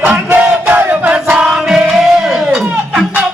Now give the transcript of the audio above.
தங்க கருப்பசாமி. தங்க.